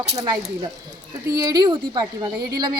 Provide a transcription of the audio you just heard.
नाही दिलं. तर ती येडी होती पाठीमागे. येडीला मी.